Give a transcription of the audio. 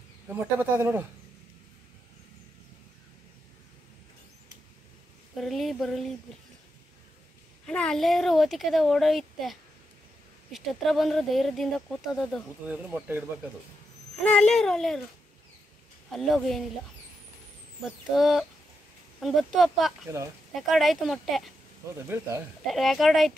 ಮೊಟ್ಟೆ ಬರ್ತದೆ ನೋಡು. ಬರಲಿ ಬರಲಿ ಬರಲಿ ಅಣ್ಣ, ಅಲ್ಲೇ ಇರು. ಓತಿಕೆದ ಓಡೋಯ್ತೆ. ಇಷ್ಟತ್ರ ಬಂದ್ರು ಧೈರ್ಯದಿಂದ ಕೂತದದು. ಕೂತದ ಮೊಟ್ಟೆ ಇಡ್ಬೇಕದು. ಅಣ್ಣ ಅಲ್ಲೇ ಇರು, ಅಲ್ಲೇ ಇರು, ಅಲ್ಲೋಗು, ಏನಿಲ್ಲ. ಬತ್ತು ಒಂದು ಬತ್ತು ಅಪ್ಪ. ರೆಕಾರ್ಡ್ ಆಯ್ತು ಮೊಟ್ಟೆ. ಹೌದಾ? ಬೀಳ್ತಾ? ರೆಕಾರ್ಡ್ ಆಯ್ತು.